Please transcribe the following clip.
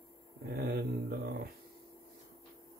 And